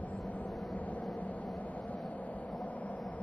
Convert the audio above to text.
(no speech)